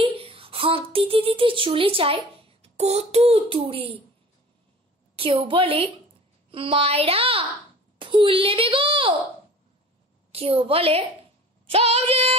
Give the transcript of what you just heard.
হাঁক দিতে দিতে চলে যায় কত দূরে। কেউ বলে, মায়েরা ফুল নেবে গো। কেউ বলে, সবজি।